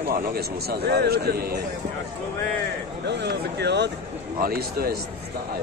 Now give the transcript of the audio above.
Noge su mu sad zdrave, šta je. Ali isto je staj.